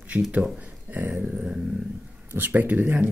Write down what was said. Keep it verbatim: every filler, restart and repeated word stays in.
Cito eh, Lo specchio delle anime.